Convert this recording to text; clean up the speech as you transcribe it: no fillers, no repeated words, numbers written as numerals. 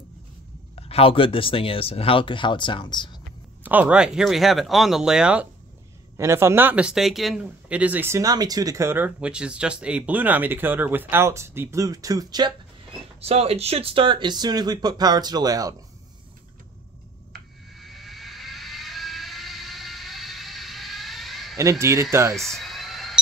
How good this thing is and how it sounds. All right, here we have it on the layout. And if I'm not mistaken, it is a Tsunami 2 decoder, which is just a Blunami decoder without the Bluetooth chip. So it should start as soon as we put power to the layout. And indeed it does.